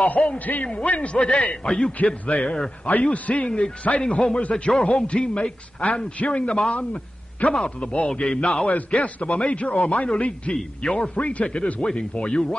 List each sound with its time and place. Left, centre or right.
0.2 s speech: centre
0.7 s a man's voice: left
1.1 s a man's voice: centre
8.6 s a man's voice: left
10.5 s speech: centre
11.1 s a man's voice: left
11.4 s speech: centre